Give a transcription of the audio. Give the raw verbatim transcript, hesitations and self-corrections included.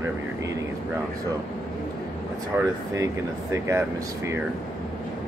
Whatever you're eating is brown. So it's hard to think in a thick atmosphere.